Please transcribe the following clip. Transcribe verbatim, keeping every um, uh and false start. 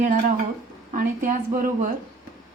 घेणार आहोत आणि त्याचबरोबर.